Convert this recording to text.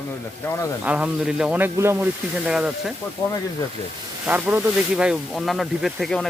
কেমন আছেন? আলহামদুলিল্লাহ। অনেকগুলো মরিচ কিনছেন দেখা যাচ্ছে। কমে কিনছি আজকে। তারপরেও তো দেখি ভাই অন্যান্য ঢিপের থেকে অনেক।